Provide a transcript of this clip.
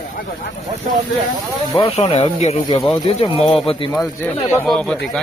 211 રૂપિયા ભાવ થયો છે. મવાપતિ માલ છે, મવાપતિ.